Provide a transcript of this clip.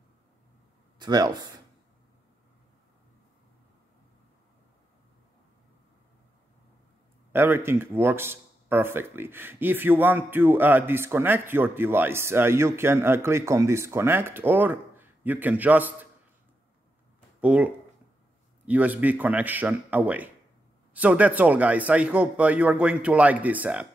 12. Everything works perfectly. If you want to disconnect your device, you can click on disconnect, or you can just pull USB connection away. So that's all, guys. I hope you are going to like this app.